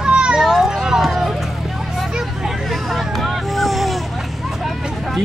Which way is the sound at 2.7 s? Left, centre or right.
Centre.